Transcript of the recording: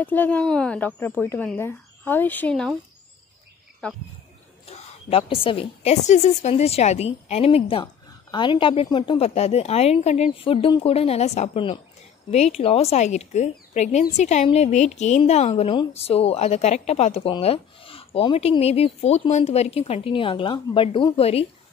இடத்துல தான் டாக்டரை போயிட்டு வந்தேன். How is she now? Doctor Savi, test results வந்துச்சு ஆதி. அனிமிக் தான். ஐரன் டேப்லெட் மட்டும் பத்தாது, ஐரன் கண்டென்ட் ஃபுட்டும் கூட நல்லா சாப்பிட்ணும். வெயிட் லாஸ் ஆகியிருக்கு. ப்ரெக்னென்சி டைமில் வெயிட் கெயின் தான் ஆகணும். ஸோ அதை கரெக்டாக பார்த்துக்கோங்க. Vomiting maybe fourth month வரைக்கும் கண்டினியூ ஆகலாம். But don't worry.